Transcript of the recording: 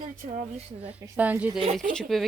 İçin alabilirsiniz arkadaşlar. Bence de evet, küçük bebek.